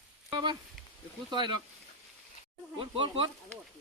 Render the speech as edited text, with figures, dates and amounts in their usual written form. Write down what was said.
มา เดี๋ยวกูซอยดอก ขุด ขุด ขุด